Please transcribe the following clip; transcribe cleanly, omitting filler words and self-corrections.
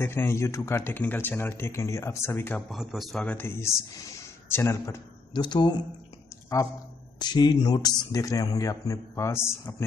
देख रहे हैं यूट्यूब का technical channel take India. आप सभी का बहुत बहुत स्वागत है इस चैनल पर। दोस्तों, आप थ्री नोट्स देख रहे होंगे अपने पास, अपने।